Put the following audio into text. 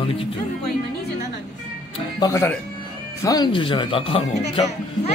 なんで切ってるの？これ今27です。バカだれ。30じゃないとあかんの。